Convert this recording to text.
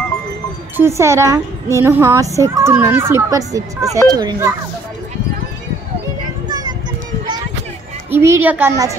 చూసారా, నేను horse ఎక్కుతున్నాను, slippers ఇచ్చేసా చూడండి. ఈ వీడియో కానీ నచ్చిన.